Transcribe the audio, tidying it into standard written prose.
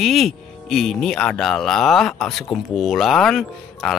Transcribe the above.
Ini adalah sekumpulan.